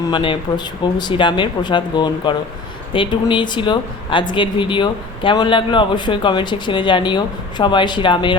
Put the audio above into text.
মানে প্রভু শ্রীরামের প্রসাদ গ্রহণ করো। তো এটুকুনিই ছিল আজকের ভিডিও। কেমন লাগলো অবশ্যই কমেন্ট সেকশনে জানিও। সবাই শ্রীরামের।